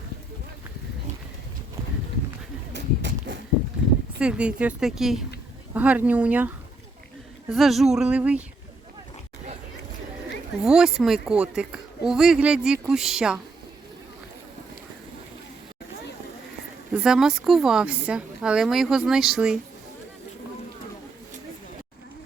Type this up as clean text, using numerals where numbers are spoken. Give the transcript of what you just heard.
Сидить ось такий гарнюня, зажурливий. Восьмий котик у вигляді куща. Замаскувався, але ми його знайшли.